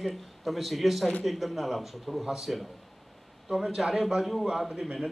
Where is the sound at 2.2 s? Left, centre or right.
Centre.